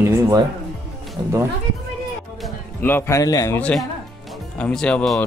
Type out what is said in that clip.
पनि भयो एकदमै। ल फाइनली हामी चाहिँ अब।